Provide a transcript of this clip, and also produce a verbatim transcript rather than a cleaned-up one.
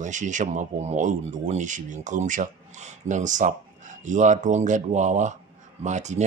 Shinshe ma po mo' yun ndu ni shi pi nkumshe ne nsap yua tuo nget wawa. Martinez.